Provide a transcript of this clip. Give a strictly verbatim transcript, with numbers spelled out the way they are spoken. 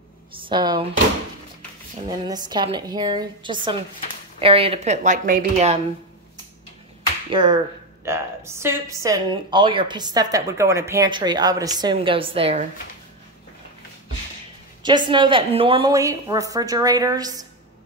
So, and then this cabinet here, just some area to put like maybe um, your uh, soups and all your stuff that would go in a pantry, I would assume goes there. Just know that normally refrigerators